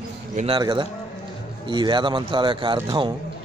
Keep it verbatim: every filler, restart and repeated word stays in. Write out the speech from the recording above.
విన్నారు కదా ఈ వేద మంత్రాల యొక్క అర్థం.